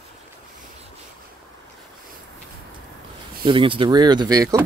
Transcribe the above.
Moving into the rear of the vehicle,